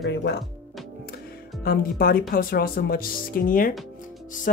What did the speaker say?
Very well. The body posts are also much skinnier.